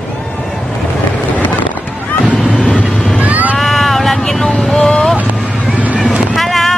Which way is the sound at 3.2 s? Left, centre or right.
Right.